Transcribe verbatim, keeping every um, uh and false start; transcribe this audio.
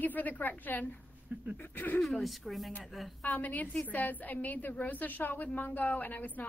You for the correction. She's probably screaming at the. Um, and Nancy says, I made the Rosa shawl with Mungo and I was not